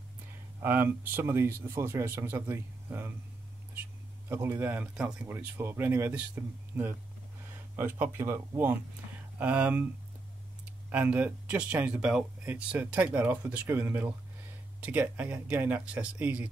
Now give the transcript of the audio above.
Some of these, the 4307s, have the a pulley there, and I can't think what it's for. But anyway, this is the most popular one. And just change the belt. It's take that off with the screw in the middle to gain access easy.